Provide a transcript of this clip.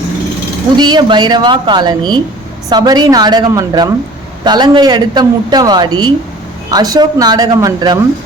புதிய பைரவா காலனி, சபரி நாடக மன்றம், தலங்கை அடுத்த முட்டவாடி, அசோக் நாடக மன்றம்.